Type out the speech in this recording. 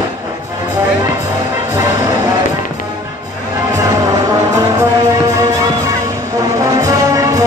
(no speech)